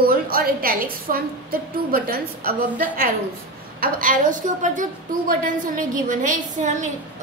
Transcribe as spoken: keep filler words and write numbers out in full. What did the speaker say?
Bold or italics from the two buttons above the arrows. अब arrows के ऊपर जो टू बटन्स हमें गिवन है, इससे हम।